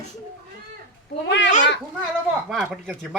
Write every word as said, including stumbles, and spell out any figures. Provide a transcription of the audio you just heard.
ปูมาบ่ ปูมาแล้วบ่ มาเพิ่นก็สิ